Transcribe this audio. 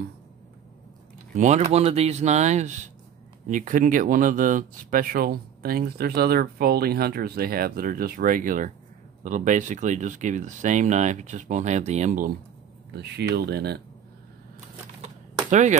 Wanted one of these knives, and you couldn't get one of the special things. There's other folding hunters they have that are just regular. It'll basically just give you the same knife, it just won't have the emblem, the shield in it. So there you go.